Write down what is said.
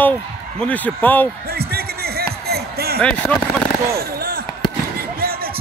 Municipal. Eles têm que me respeitar. Em São Sebastião.